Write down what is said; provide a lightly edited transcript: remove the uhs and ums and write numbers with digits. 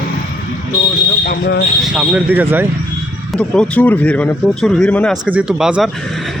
তো যাই হোক, আমরা সামনের দিকে যাই। কিন্তু প্রচুর ভিড়, মানে প্রচুর ভিড়, মানে আজকে যেহেতু বাজার।